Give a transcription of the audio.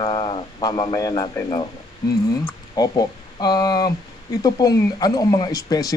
Mamamayan natin. No? Mhm. Opo. Ito pong ano ang mga specimen